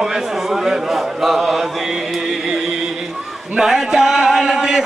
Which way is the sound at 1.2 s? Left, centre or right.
Centre.